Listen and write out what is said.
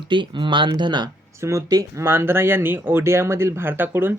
स्मृती मानधना. स्मृती मानधना यांनी ODIमधील भारताकडून.